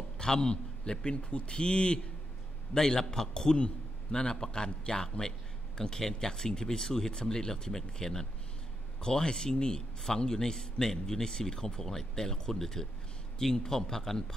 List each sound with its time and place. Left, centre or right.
0.2 s a man's voice: left
2.7 s a man's voice: centre